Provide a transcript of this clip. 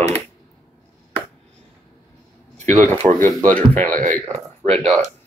If you're looking for a good budget-friendly red dot.